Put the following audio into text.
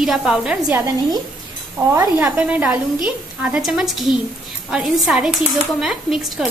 जीरा पाउडर, ज़्यादा नहीं। और यहाँ पे मैं डालूंगी आधा चम्मच घी और इन सारे चीज़ों को मैं मिक्स कर।